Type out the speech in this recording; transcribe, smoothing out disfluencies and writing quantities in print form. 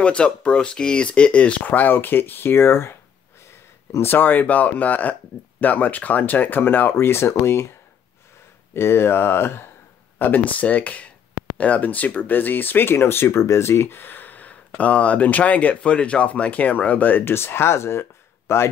What's up, broskies? It is CryoKit here. And sorry about not that much content coming out recently. I've been sick, and I've been super busy. Speaking of super busy, I've been trying to get footage off my camera, but it just hasn't. But I